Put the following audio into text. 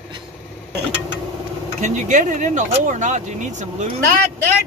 Can you get it in the hole or not? Do you need some lube? Not there.